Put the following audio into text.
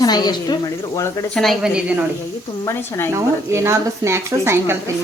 ಚೆನ್ನಾಗಿ ಎಷ್ಟು ಮಾಡಿದ್ರು ಒಳಗಡೆ ಚೆನ್ನಾಗಿ ಬಂದಿದೆ ನೋಡಿ. ತುಂಬಾನೇ ಚೆನ್ನಾಗಿ. ನಾವು ಏನಾದರೂ ಸ್ನ್ಯಾಕ್ಸ್ ಸಾಯಂಕಾಲ.